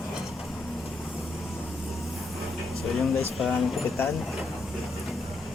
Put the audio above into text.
So yun guys, para namin kapitan.